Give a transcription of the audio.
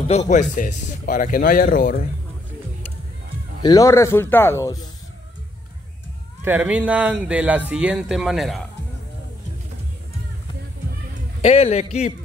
Dos jueces, para que no haya error. Los resultados terminan de la siguiente manera. El equipo.